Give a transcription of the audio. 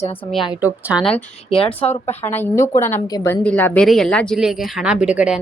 Janasamaya YouTube channel. 2000 ರೂಪಾಯಿ ಹಣ ಇನ್ನೂ ಕೂಡ ನಮಗೆ ಬಂದಿಲ್ಲ, ಬೇರೆ ಎಲ್ಲ ಜಿಲ್ಲೆಗೆ ಹಣ ಬಿಡುಗಡೆ.